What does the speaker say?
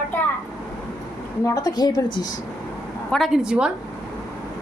নটা তো খেয়ে ফেলেছিস, কটা কিনেছি বল?